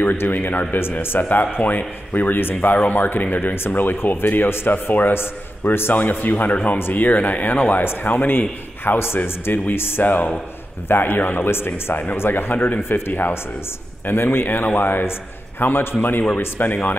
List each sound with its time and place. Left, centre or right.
0.2 s a man's voice: left
5.9 s a man's voice: left
12.5 s speech: left
12.8 s a man's voice: left